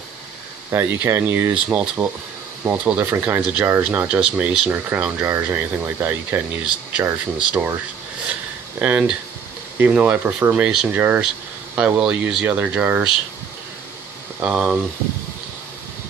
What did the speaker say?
That you can use multiple different kinds of jars, not just mason or crown jars or anything like that. You can use jars from the store. And even though I prefer mason jars, I will use the other jars.